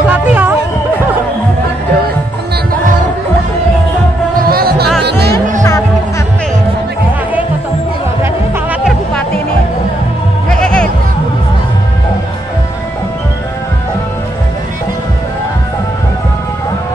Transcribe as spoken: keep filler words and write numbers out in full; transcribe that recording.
Bupati ya. A E satu F P A E nol dua berarti ini Pak Wakil Bupati ini. Eh eh eh.